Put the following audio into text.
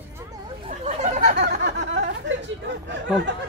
Không.